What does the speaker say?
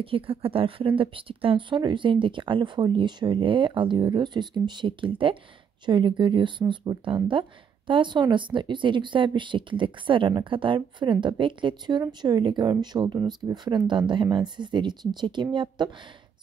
Dakika kadar fırında piştikten sonra üzerindeki alufolyoyu şöyle alıyoruz düzgün bir şekilde. Şöyle görüyorsunuz buradan da. Daha sonrasında üzeri güzel bir şekilde kızarana kadar fırında bekletiyorum. Şöyle görmüş olduğunuz gibi fırından da hemen sizler için çekim yaptım.